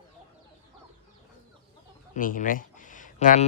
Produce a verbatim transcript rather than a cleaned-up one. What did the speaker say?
นี่เห็นไหม งาน